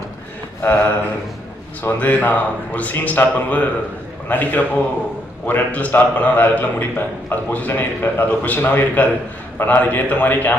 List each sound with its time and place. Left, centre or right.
0.6 s a man's voice: left